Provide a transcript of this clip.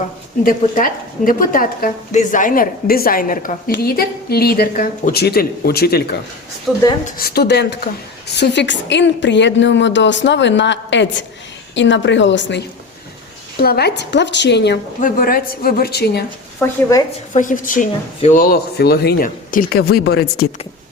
Депутат, депутатка. Дизайнер, дизайнерка. Лідер, лідерка. Учитель, учителька. Студент, студентка. Суфікс «ін» приєднуємо до основи на «ець» і на приголосний. Плавець, плавчиня. Виборець, виборчиня. Фахівець, фахівчиня. Філолог, філогиня. Тільки виборець, дітки.